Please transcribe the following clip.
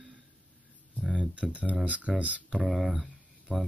Этот рассказ про план.